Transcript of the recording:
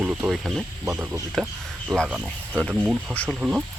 মূলত এখানে বাঁধাকপিটা লাগানো। তো এটার মূল ফসল হলো।